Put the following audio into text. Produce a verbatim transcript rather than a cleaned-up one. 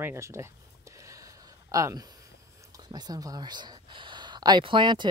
Rain yesterday. Um, my sunflowers. I planted.